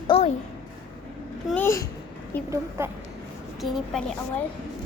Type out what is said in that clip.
Oi. Ni 34. Okay, ni paling awal.